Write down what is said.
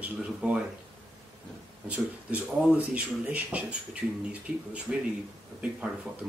A little boy. And so there's all of these relationships between these people. It's really a big part of what the